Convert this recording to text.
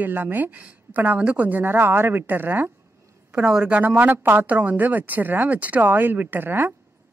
எல்லாமே. இப்போ நான் வந்து கொஞ்ச நேரம் ஆற விட்டுறேன். இப்போ நான் ஒரு கனமான பாத்திரம் வந்து வச்சிடுறேன். வச்சுட்டு ஆயில் விட்டுறேன்.